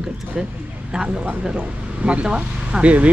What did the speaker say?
வாங்குறதுக்கு நாங்கள் வாங்குறோம். மற்றவா?